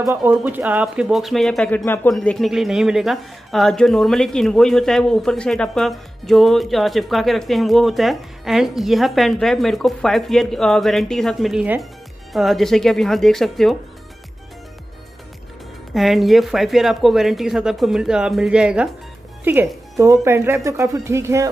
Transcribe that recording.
और कुछ आपके बॉक्स में या पैकेट में आपको देखने के लिए नहीं मिलेगा। जो नॉर्मली एक इनवॉइस होता है वो ऊपर की साइड आपका जो चिपका के रखते हैं वो होता है। एंड यह पेन ड्राइव मेरे को 5 ईयर वारंटी के साथ मिली है, जैसे कि आप यहाँ देख सकते हो। एंड ये 5 ईयर आपको वारंटी के साथ आपको मिल जाएगा, ठीक है। तो पेन ड्राइव तो काफ़ी ठीक है।